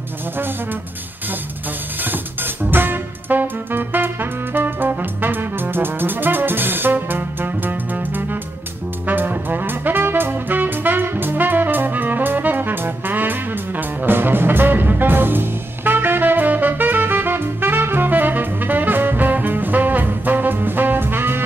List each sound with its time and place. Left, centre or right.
2.0 s music: right
9.0 s brass instrument: right